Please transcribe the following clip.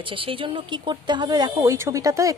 সেই জন্য কি করতে হবে, দেখো ওই ছবিটাতেও।